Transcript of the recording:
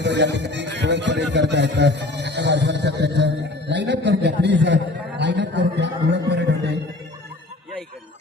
या ठिकाणी ओळख परेड करतायत. बाजूला त्यांचं लाईनअप करून घ्या प्लीज, लाईनअप करून घ्या. ओळख परेड होते.